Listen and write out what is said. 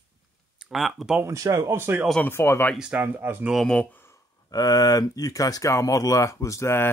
At the Bolton show. Obviously, I was on the 580 stand as normal. UK Scale Modeller was there.